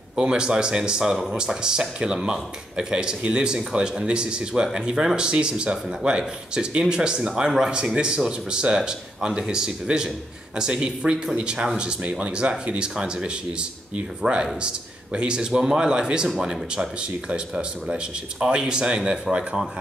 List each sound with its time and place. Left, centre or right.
0.1 s speech: centre